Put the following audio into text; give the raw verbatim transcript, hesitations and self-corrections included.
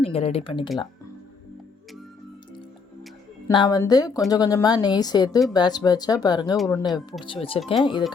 நீங்கள் ரெடி பண்ணிக்கலாம். நான் வந்து கொஞ்சம் கொஞ்சமாக நெய் சேர்த்து பேட்ச் பேட்சாக பாருங்கள் உருண்டை பிடிச்சி வச்சுருக்கேன். இது.